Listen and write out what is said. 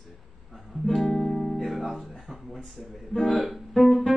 Uh-huh. Yeah, but after that, I'm one step ahead. Oh.